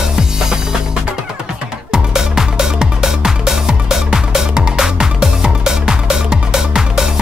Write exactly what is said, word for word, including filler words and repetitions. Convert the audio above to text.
(no speech)